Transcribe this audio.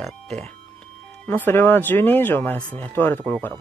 あって、まあそれは10年以上前ですね。とあるところから。